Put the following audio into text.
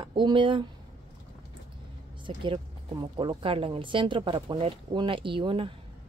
Húmeda. Esta quiero como colocarla en el centro para poner una y una.